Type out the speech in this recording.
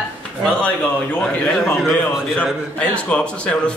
Frederik og Joachim, alle var med, og netop alle skulle op, så sagde hun,